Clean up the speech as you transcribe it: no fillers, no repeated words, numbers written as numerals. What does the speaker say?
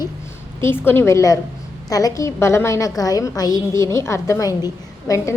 తీసుకొని వెళ్ళారు. తలకి బలమైన గాయం అయిందని అర్థమైంది. వెంటనే.